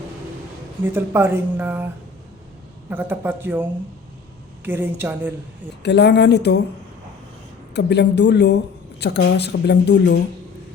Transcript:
Metal paring na nakatapat yung carrying channel. Kailangan ito kabilang dulo at saka sa kabilang dulo.